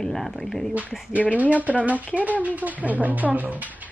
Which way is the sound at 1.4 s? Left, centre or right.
Right.